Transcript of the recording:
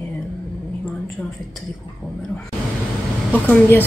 Mi mangio una fetta di cocomero. Ho cambiato.